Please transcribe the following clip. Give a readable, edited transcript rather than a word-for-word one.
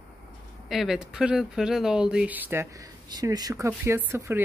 Evet, pırıl pırıl oldu işte. Şimdi şu kapıya sıfır.